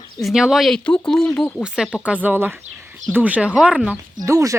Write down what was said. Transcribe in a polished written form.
Зняла я й ту клумбу, усе показала. Дуже гарно, дуже.